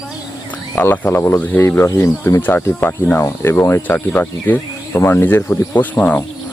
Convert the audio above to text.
আল্লাহ তাআলা বলল যে হে ইব্রাহিম, তুমি চারটি পাখি নাও এবং এই চারটি পাখিকে তোমার নিজের প্রতি পোষ মানাও।